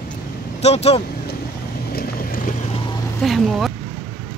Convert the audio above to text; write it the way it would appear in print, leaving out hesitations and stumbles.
Tourne, tourne. فهموا.